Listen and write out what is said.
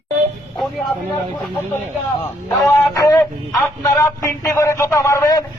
খুনি হাসিনার কুশপুত্তলিকা দেওয়া আছে, আপনারা তিনটি করে জুতা মারবেন।